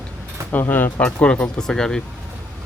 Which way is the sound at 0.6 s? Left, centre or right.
Left.